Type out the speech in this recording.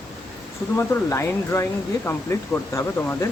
শুধুমাত্র line drawing দিয়ে complete করতে হবে তোমাদের।